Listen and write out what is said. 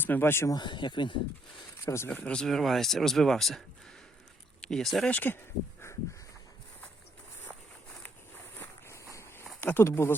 Ми бачимо, як він розвивався. Є сережки. А тут було.